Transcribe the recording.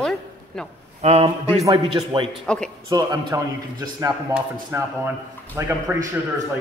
No. These might be just white. Okay. So I'm telling you, you can just snap them off and snap on. Like I'm pretty sure there's like